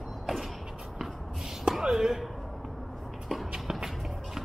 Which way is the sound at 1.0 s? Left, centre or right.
Centre.